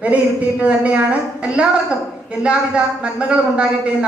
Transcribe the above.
വിലയിരുത്തിയിട്ട് തന്നെയാണ്. എല്ലാവർക്കും എല്ലാവിധ നന്മകളും ഉണ്ടാകട്ടെ എന്ന്.